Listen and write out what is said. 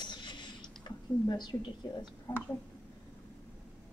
Fucking most ridiculous project.